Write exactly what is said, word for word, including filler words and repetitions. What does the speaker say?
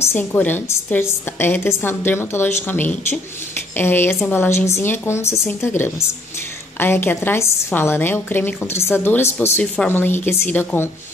Sem corantes, testa, é testado dermatologicamente, é, e essa embalagenzinha é com sessenta gramas. Aí aqui atrás fala, né, o creme contra assaduras possui fórmula enriquecida com